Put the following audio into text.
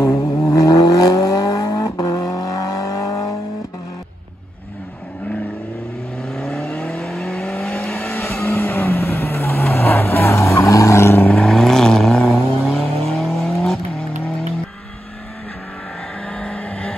(no speech)